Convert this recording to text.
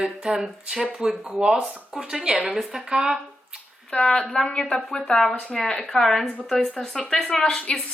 Ten ciepły głos, kurczę, nie wiem, jest taka. Dla mnie ta płyta właśnie Currents, bo to jest też, to jest nasz, jest.